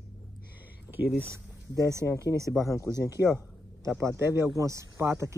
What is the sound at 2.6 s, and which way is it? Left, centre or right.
Speech, left.